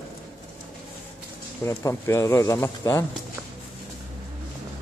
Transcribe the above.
På den pampiga röda mattan.